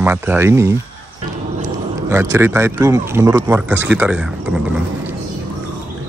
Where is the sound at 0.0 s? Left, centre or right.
Centre.